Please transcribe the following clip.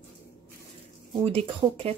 و des croquettes.